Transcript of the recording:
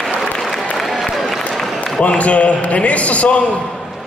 Und der nächste Song.